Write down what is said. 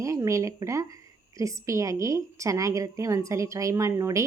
ಮೇಲೆ ಕೂಡ ಕ್ರಿಸ್ಪಿಯಾಗಿ ಚೆನ್ನಾಗಿರುತ್ತೆ. ಒಂದ್ಸಲಿ ಟ್ರೈ ಮಾಡಿ ನೋಡಿ.